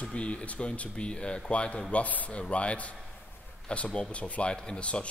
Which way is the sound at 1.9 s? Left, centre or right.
Left.